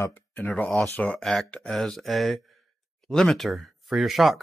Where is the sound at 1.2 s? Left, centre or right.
Centre.